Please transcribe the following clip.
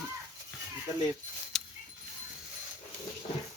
Bitter leaf.